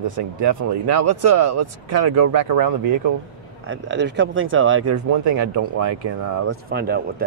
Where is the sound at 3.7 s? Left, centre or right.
Centre.